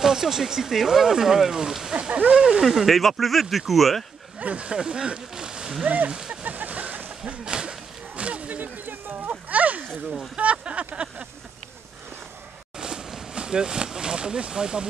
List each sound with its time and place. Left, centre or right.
0.0 s speech: centre
2.0 s speech: right
2.3 s speech: centre
2.6 s speech: centre
4.4 s speech: right
4.7 s speech: centre
5.9 s speech: right
6.1 s speech: centre
6.4 s a sound: right
7.2 s a sound: right
10.3 s a sound: right
12.7 s a sound: centre